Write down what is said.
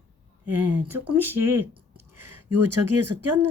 예, 조금씩 요 저기에서 떼었는.